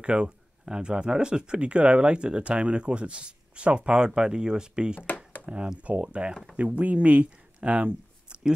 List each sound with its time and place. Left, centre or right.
0.0 s speech: right
5.0 s a sound: left
5.4 s speech: right